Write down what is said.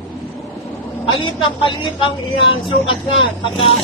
Paliit ng paliit ang iyang sukat niya. Pagka